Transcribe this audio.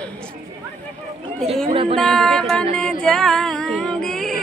वृंदावन जाऊंगी।